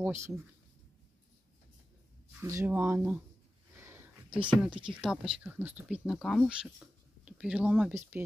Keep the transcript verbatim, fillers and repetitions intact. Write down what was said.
Восемь. Дживана. Вот если на таких тапочках наступить на камушек, то перелом обеспечен.